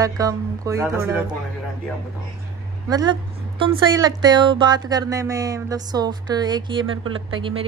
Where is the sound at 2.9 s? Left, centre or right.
Centre.